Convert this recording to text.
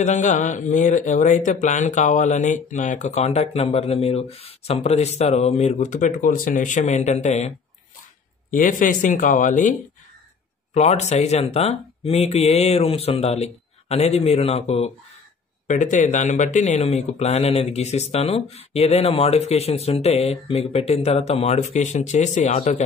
విధంగా మీరు ఎవరైతే ప్లాన్ కావాలని నా యొక్క కాంటాక్ట్ నెంబర్ని మీరు సంప్రదిస్తారో మీరు గుర్తుపెట్టుకోవాల్సిన విషయం ఏంటంటే, ఏ ఫేసింగ్ కావాలి, ప్లాట్ సైజ్ ఎంత, మీకు ఏ ఏ రూమ్స్ ఉండాలి అనేది మీరు నాకు పెడితే దాన్ని బట్టి నేను మీకు ప్లాన్ అనేది గీసిస్తాను. ఏదైనా మాడిఫికేషన్స్ ఉంటే మీకు పెట్టిన తర్వాత మాడిఫికేషన్ చేసి ఆటో.